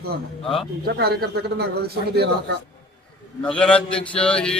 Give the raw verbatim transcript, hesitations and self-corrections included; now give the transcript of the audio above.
हा? तुमच्या कार्यकर्त्याकडे नगराध्यक्षमध्ये येणार का? नगराध्यक्ष हे.